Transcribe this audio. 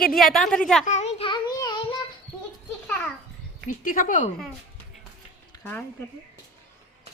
দিয়ে আয়, তাড়াতাড়ি যা। আমি এই না মিষ্টি খাও। মিষ্টি খাবো? খাই তাহলে।